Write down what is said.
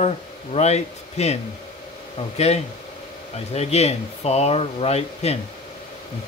Right pin. Okay, I say again, far right pin.